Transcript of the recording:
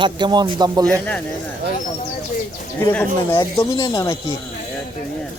শাক কেমন দাম বললে? কিরকম নেয় না, একদমই নেয় না নাকি?